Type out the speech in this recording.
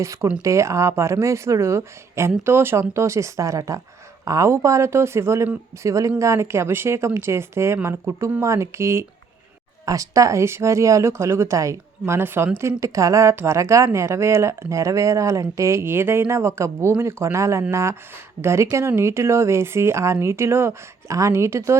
చేసుకుంటే ఆ పరమేశ్వరుడు ఎంతో సంతోషిస్తారట. ఆవు పాలతో శివలింగానికి అభిషేకం చేస్తే మన కుటుంబానికి అష్ట ఐశ్వర్యాలు కలుగుతాయి. మన సొంతింటి కల త్వరగా నెరవేరాలంటే ఏదైనా ఒక భూమిని కొనాలన్నా గరికెను నీటిలో వేసి ఆ నీటితో.